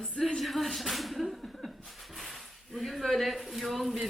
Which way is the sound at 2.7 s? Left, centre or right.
Centre.